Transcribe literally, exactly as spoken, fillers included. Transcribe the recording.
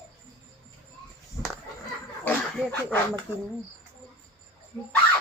เรียกพี่โอมมากิน